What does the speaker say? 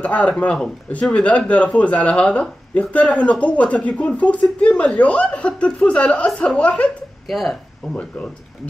اتعارك معهم. شوف إذا أقدر افوز على هذا. يقترح انه قوتك يكون فوق 60 مليون حتى تفوز على أسهل واحد. كيف؟ Oh my God.